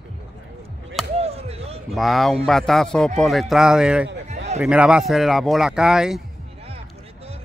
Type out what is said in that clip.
Va un batazo por detrás de primera base, la bola cae.